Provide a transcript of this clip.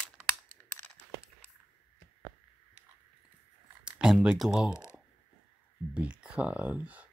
And they glow because